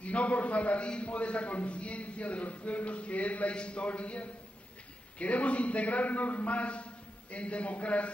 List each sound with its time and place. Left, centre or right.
0.0 s a man's voice: left
3.5 s a man's voice: left